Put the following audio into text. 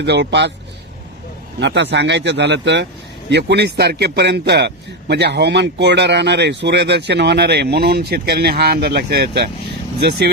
जवळपास आता सांगायचं झालं तर 19 तारखेपर्यंत म्हणजे हवामान कोरडं राहणार आहे, सूर्यदर्शन होणार आहे, म्हणून शेतकऱ्यांनी हा अंदाज लक्षात घ्यायचा. जसे.